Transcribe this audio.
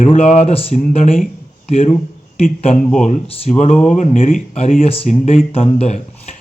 தெருளாத சிந்தனை தெருட்டித்தன்போல் சிவலோக நெறி அறிய சிந்தை தந்த.